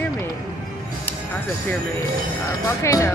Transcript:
Pyramid. I said pyramid. Volcano.